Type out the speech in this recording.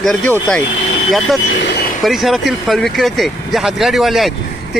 गर्दी होत आहे. यातच परिसरातील फळ विक्रेते जे हातगाडीवाले आहेत ते.